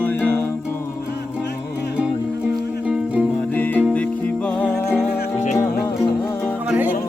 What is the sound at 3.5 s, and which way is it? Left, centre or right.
Music, left.